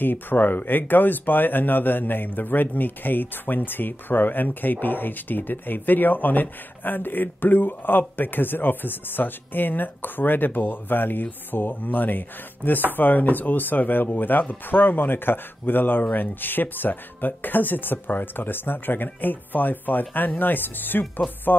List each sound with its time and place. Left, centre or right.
0.0 s speech: left